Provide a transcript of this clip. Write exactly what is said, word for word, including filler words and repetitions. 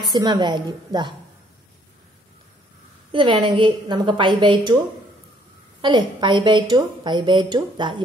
Maximum value ഇതാ. ഇത് വേണമെങ്കിൽ നമുക്ക് pi by two അല്ലേ? Pi by two, pi by two. ദാ.